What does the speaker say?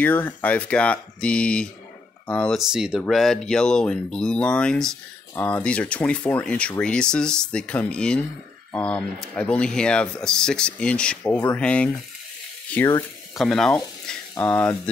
Here I've got the, let's see, the red, yellow, and blue lines. These are 24-inch radiuses that come in. I've only have a 6-inch overhang here coming out. The